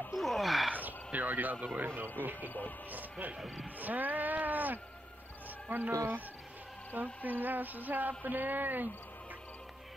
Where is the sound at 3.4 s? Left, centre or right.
Centre.